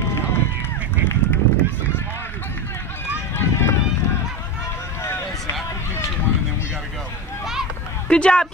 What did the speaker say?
Zach will get you one and then we got to go. Good job.